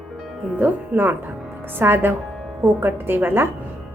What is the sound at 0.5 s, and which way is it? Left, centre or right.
A woman's voice, right.